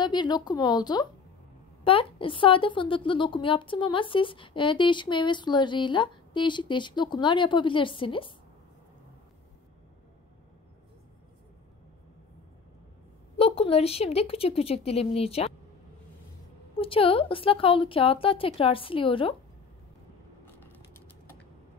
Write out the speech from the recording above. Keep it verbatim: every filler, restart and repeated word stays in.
Bir lokum oldu. Ben sade fındıklı lokum yaptım ama siz değişik meyve sularıyla değişik değişik lokumlar yapabilirsiniz. Lokumları şimdi küçük küçük dilimleyeceğim. Bıçağı ıslak havlu kağıtla tekrar siliyorum.